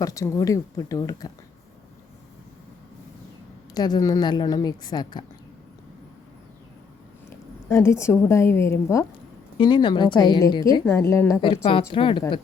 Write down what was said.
കുറച്ചും കൂടി ഉപ്പിട്ട് കൊടുക്കാം. അതൊന്ന് നല്ലോണം മിക്സാക്കാം. അത് ചൂടായി വരുമ്പോൾ ഇനി നമ്മൾ ചെയ്യേണ്ടത് നല്ലെണ്ണ ഒരു പാത്രം അടുപ്പത്ത്.